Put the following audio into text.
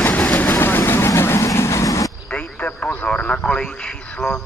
Dejte pozor na kolej číslo.